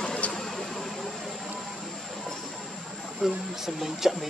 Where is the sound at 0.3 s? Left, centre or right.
Centre.